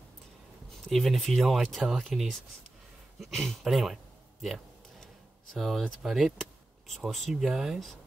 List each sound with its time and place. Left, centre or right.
0.8 s a man's voice: centre